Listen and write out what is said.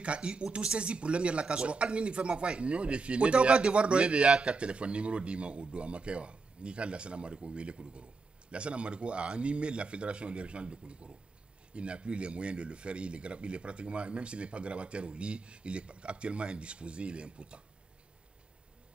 Ka i autosaisi problème yɛrɛ la k'a sɔrɔ hali ni nin fɛn ma fɔ a ye. N y'o de f'i ye. O t'aw ka devoir dɔ ye. Ne de y'a ka téléphone numéro d'i ma o don, a ma kɛ wa? N'i ka Lasana Mariko wele Kulukɔrɔ. Lasana Mariko a animé la fédération régionale de Koulikoro. Il n'a plus les moyens de le faire. Il est pratiquement, même s'il n'est pas grabataire au lit, il est actuellement indisposé, il est impotent.